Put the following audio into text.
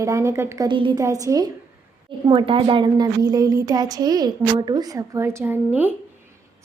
કેળાને cut કરી લીધા છે. એક મોટા દાડમના બી લઈ લીધા છે. એક મોટું સફરજનને.